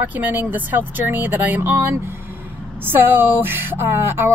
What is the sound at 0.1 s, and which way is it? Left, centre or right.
Speech, right.